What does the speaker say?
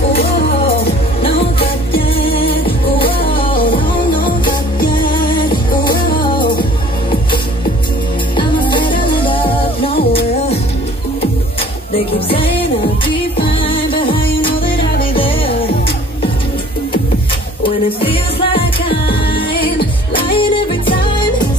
Whoa, no, not yet. Whoa, no, no, not yet. Whoa, I'm afraid I'll end up nowhere. They keep saying I'll be fine, but how you know that I'll be there? When it feels like I'm lying every time.